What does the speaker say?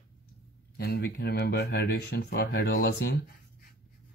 And we can remember hydration for hydralazine.